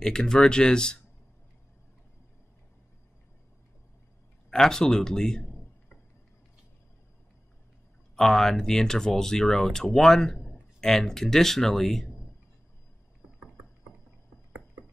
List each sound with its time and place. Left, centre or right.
0.0 s speech: centre
4.5 s speech: centre
8.2 s speech: centre